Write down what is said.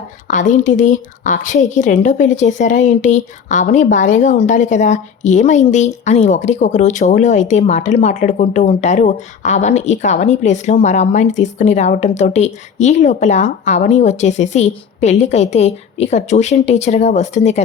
అదేంటిది, అక్షయ్కి రెండో పెళ్లి చేశారా ఏంటి? అవని భార్యగా ఉండాలి కదా, ఏమైంది అని ఒకరికొకరు చెవులో అయితే మాటలు మాట్లాడుకుంటూ ఉంటారు. అవని ఇక అవని ప్లేస్లో మరో అమ్మాయిని తీసుకుని రావటంతో ఈ లోపల అవని వచ్చేసేసి పెళ్ళికైతే ఇక ట్యూషన్ టీచర్గా వస్తుంది కదా.